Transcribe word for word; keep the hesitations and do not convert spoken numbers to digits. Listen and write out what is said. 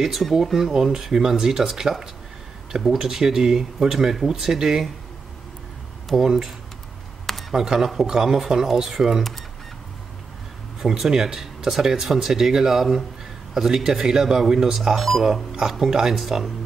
Zu booten und wie man sieht, das klappt. Der bootet hier die Ultimate Boot C D und man kann auch Programme von ausführen. Funktioniert. Das hat er jetzt von C D geladen, also liegt der Fehler bei Windows acht oder acht Punkt eins dann.